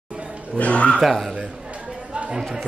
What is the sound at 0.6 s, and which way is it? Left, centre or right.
Speech, left.